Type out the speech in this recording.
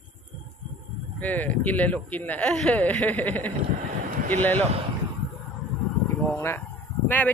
เออ กินเลยลูกกินเลย กินเลยลูก กี่โมงละแม่ไป